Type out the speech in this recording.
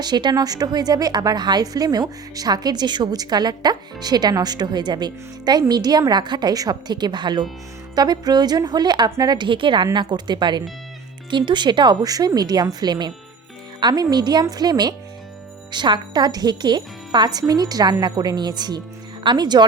সেটা নষ্ট হয়ে যাবে, আবার হাই ফ্লেমেও শাকের যে সবুজ কালারটা সেটা নষ্ট হয়ে যাবে। তাই মিডিয়াম রাখাটাই সবথেকে ভালো। তবে প্রয়োজন হলে আপনারা ঢেকে রান্না করতে পারেন, কিন্তু সেটা অবশ্যই মিডিয়াম ফ্লেমে। আমি মিডিয়াম ফ্লেমে শাকটা ঢেকে 5 মিনিট রান্না করে নিয়েছি। আমি জল